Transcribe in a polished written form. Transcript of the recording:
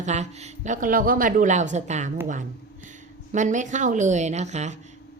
นะคะ แล้วเราก็มาดูลาวสตาร์เมื่อวาน มันไม่เข้าเลยนะคะ